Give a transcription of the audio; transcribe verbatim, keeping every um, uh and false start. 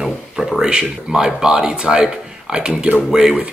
No preparation. My body type, I can get away with